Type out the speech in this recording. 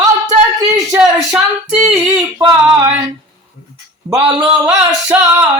কিসের শান্তি পায় ভালোবাসা।